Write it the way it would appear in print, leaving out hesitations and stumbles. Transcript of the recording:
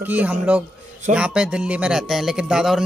कि हम लोग यहाँ पे दिल्ली में रहते हैं, लेकिन दादा और।